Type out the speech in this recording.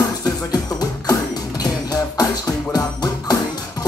Says I get the whipped cream. Can't have ice cream without whipped cream.